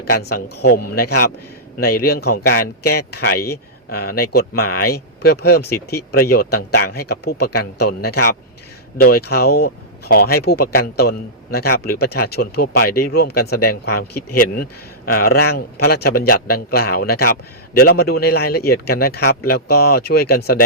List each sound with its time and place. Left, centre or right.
0.0 s speech: left
1.8 s speech: left